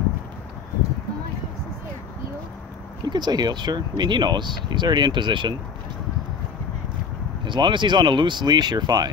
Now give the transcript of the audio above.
Am I supposed to say heel? You could say heel, sure. I mean, he knows. He's already in position. As long as he's on a loose leash, you're fine.